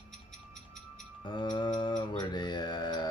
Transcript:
Where they at?